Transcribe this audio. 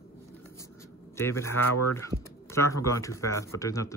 David Howard. Sorry for going too fast, but there's nothing.